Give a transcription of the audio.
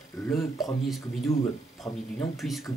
Le premier Scooby-Doo, premier du nom, puis Scooby.